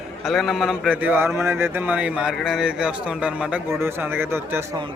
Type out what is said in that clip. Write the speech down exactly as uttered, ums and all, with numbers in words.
అలాగే మనం ప్రతి వారం అనేది అయితే మనం ఈ మార్కెట్ అనేది అయితే వస్తూ ఉంటాం అనమాట. గూడూరు సంతకైతే వచ్చేస్తూ ఉంటాం.